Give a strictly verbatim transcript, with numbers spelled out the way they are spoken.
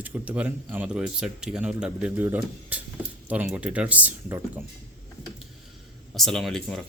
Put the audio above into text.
করতে পারেন। আমাদের ওয়েবসাইট ঠিকানা হলো W W dot Taranga traders dot com. আসসালামু আলাইকুম।